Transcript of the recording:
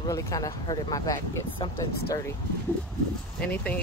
Really kind of hurted my back. Get something sturdy. Anything.